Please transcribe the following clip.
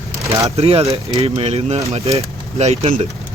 രാത്രി അതെ, ഈ മേളിൽ നിന്ന് മറ്റേ ലൈറ്റുണ്ട്.